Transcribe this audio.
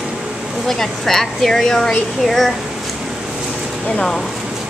There's like a cracked area right here. You know.